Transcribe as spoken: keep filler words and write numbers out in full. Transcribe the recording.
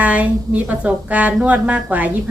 มีประสบการณ์นวดมากกว่า